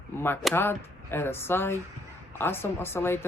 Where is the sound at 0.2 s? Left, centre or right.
Centre.